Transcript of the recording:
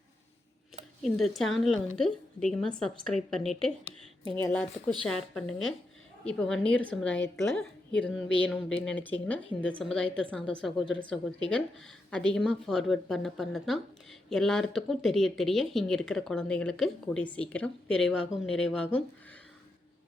இந்த சேனலை வந்து அதிகமாக சப்ஸ்கிரைப் பண்ணிவிட்டு நீங்கள் எல்லாத்துக்கும் ஷேர் பண்ணுங்கள். இப்போ வன்னியர் சமுதாயத்தில் வேணும் அப்படின்னு நினச்சிங்கன்னா இந்த சமுதாயத்தை சார்ந்த சகோதர சகோதரிகள் அதிகமாக ஃபார்வர்ட் பண்ண பண்ண தான் எல்லாத்துக்கும் தெரிய தெரிய இங்கே இருக்கிற குழந்தைங்களுக்கு கூடிய சீக்கிரம் விரைவாகவும் நிறைவாகும்.